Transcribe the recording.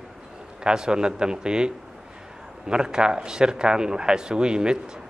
Kaasoo na damqiyey. Marka shirkan waxaa isugu yimid.